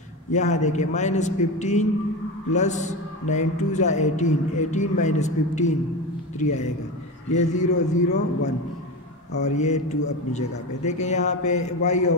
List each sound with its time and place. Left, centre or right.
0.3 s a man's voice: centre
7.3 s a man's voice: centre
9.3 s a man's voice: centre